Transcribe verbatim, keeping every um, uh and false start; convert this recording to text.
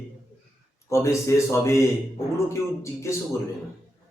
কবে শেষ হবে, ওগুলো কেউ জিজ্ঞেসও করবে না।